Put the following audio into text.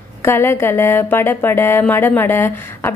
கல கல, படபட, மடமட.